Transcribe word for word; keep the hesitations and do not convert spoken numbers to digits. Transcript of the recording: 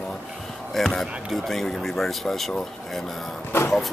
And I do think we can be very special, and uh, hopefully.